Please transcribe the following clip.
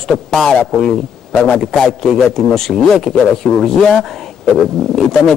Πάρα πολύ πραγματικά και για την νοσηλεία και για τα χειρουργεία. Ήταν